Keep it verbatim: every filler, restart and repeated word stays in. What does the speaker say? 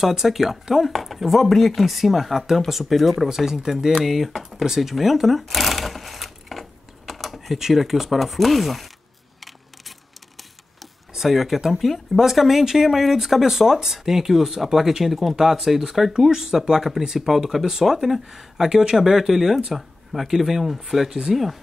Isso aqui, ó. Então, eu vou abrir aqui em cima a tampa superior para vocês entenderem aí o procedimento, né? Retira aqui os parafusos, ó. Saiu aqui a tampinha. E basicamente a maioria dos cabeçotes. Tem aqui os, a plaquetinha de contatos aí dos cartuchos, a placa principal do cabeçote, né? Aqui eu tinha aberto ele antes, ó. Aqui ele vem um flatzinho, ó.